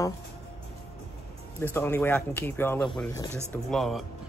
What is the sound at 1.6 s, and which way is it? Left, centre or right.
Speech, centre.